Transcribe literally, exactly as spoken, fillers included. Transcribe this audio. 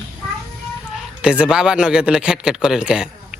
তে যে বাবার নগে তাহলে খ্যাট খ্যাট করেন কে?